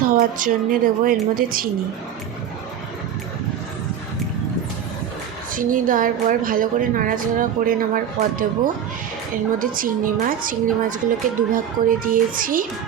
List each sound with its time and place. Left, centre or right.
0.0 s a woman's voice: right
5.5 s a woman's voice: right